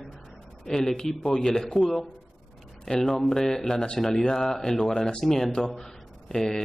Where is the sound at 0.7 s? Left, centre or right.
Centre.